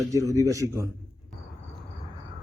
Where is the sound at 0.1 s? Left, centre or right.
Centre.